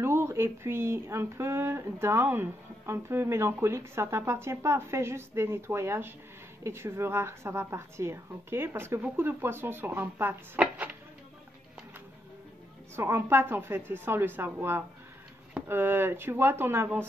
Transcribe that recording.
Lourd et puis un peu down, un peu mélancolique, ça t'appartient pas. Fais juste des nettoyages et tu verras, ça va partir, ok? Parce que beaucoup de poissons sont empathes. Sont empathes en fait et sans le savoir. Tu vois ton avancement.